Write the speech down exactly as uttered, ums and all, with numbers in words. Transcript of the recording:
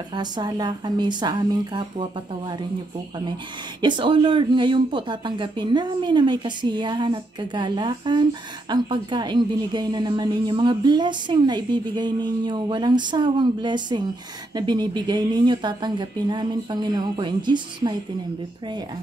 Nagkakasala kami sa aming kapwa, patawarin niyo po kami. Yes, O Lord, ngayon po tatanggapin namin na may kasiyahan at kagalakan ang pagkaing binigay na naman ninyo, mga blessing na ibibigay ninyo, walang sawang blessing na binibigay ninyo, tatanggapin namin, Panginoon ko. In Jesus' mighty name we pray.